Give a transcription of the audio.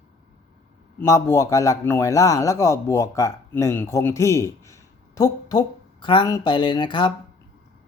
มาบวกกับหลักหน่วยล่างแล้วก็บวกกับ1คงที่ ทุกๆครั้งไปเลยนะครับ